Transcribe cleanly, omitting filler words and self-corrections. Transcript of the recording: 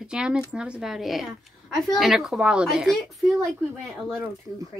Pajamas, and that was about it. Yeah. I feel like And a koala bear. I feel like we went a little too crazy.